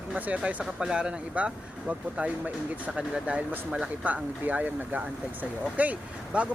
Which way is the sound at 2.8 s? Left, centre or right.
Centre.